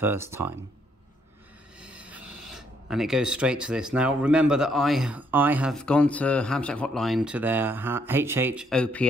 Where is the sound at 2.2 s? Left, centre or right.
Right.